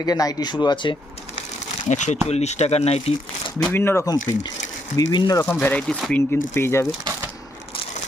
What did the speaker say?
থেকে নাইটি শুরু আছে, 140 টাকার নাইটি, বিভিন্ন রকম প্রিন্ট, বিভিন্ন রকম ভ্যারাইটিস প্রিন্ট কিন্তু পেয়ে যাবে।